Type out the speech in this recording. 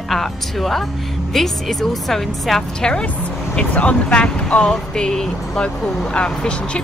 Art Tour. This is also in South Terrace. It's on the back of the local fish and chip